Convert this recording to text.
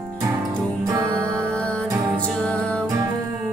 तो मान जाऊं।